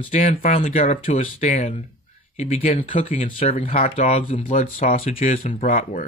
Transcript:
When Stan finally got up to his stand, he began cooking and serving hot dogs and blood sausages and bratwurst.